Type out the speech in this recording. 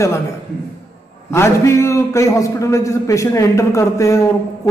चला गया। आज भी कई हॉस्पिटल है जैसे पेशेंट एंटर करते हैं और।